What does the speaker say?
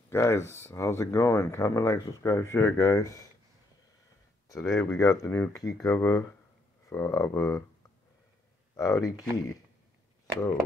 Guys, how's it going? Comment, like, subscribe, share, guys. Today we got the new key cover for our Audi key. So